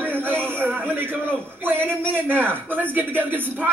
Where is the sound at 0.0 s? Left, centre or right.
Right.